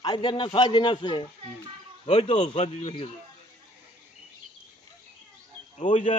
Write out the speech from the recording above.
আজ না 6 দিন আছে। ওই তো 6 দিন হয়ে গেছে। ওই যে।